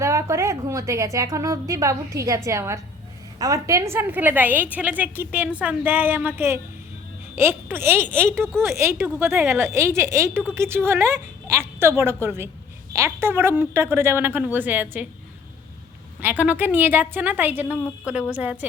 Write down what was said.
দাওয়া করে ঘুমোতে গেছে। এখনও অবধি বাবু ঠিক আছে। আমার আমার টেনশান ফেলে দেয় এই ছেলে, যে কি টেনশান দেয় আমাকে। একটু এইটুকু এইটুকু কোথায় গেল, এই যে এইটুকু কিছু হলে এত বড় করবে, এত বড় মুখটা করে যেমন এখন বসে আছে। এখন ওকে নিয়ে যাচ্ছে না, তাই জন্য মুখ করে বসে আছে।